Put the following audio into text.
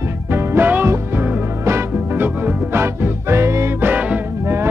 No good, no good without you, baby. Now.